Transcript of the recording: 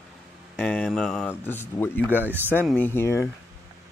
And this is what you guys send me here.